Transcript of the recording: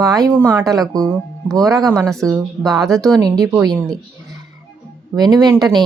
వాయువు మాటలకు బోరగ మనసు బాధతో నిండిపోయింది. వెనువెంటనే.